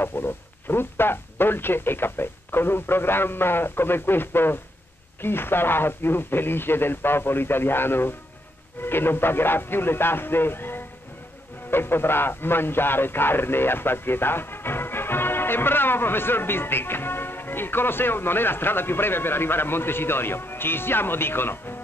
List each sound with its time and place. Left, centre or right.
0.0 s speech: left